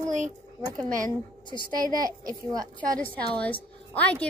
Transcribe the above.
Recommend to stay there if you are at Charters Towers. I give